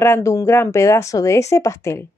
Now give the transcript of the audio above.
Un gran pedazo de ese pastel.